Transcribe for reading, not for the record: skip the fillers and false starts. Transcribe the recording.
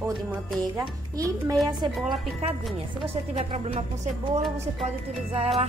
ou de manteiga e meia cebola picadinha. Se você tiver problema com cebola, você pode utilizar ela